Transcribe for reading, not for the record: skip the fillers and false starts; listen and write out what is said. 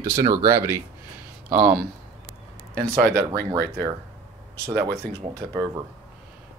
The center of gravity inside that ring right there, so that way things won't tip over.